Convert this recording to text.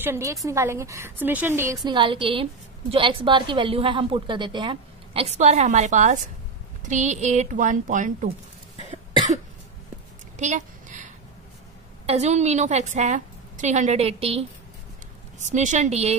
D x निकालेंगे। Summation D x निकाल के जो एक्स बार की वैल्यू है हम पुट कर देते हैं। एक्स बार है हमारे पास 381.2, ठीक है। Assumed mean of x है 380, समेशन डी।